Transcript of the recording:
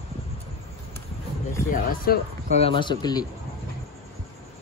Dah siap masuk, korang masuk kelip.